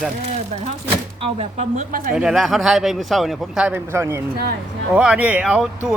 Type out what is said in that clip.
เออแบบเขาสิเอาแบบปลาหมึกมาใส่ เออเดี๋ยวละเขาทายไปมื้อเช้าเนี่ยผมทายไปมื้อเช้านี่ ใช่ใช่ โอ้อันนี้เอาตู้